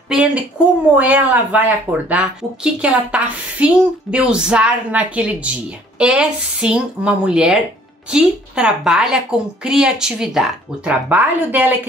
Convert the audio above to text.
Depende como ela vai acordar, o que que ela tá afim de usar naquele dia. É sim uma mulher que trabalha com criatividade. O trabalho dela é